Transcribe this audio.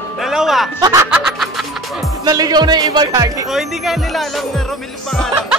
Dalawa. Naligaw na yung iba, gagi. Oh, hindi nga nila alam na Romel yung pangalan ko.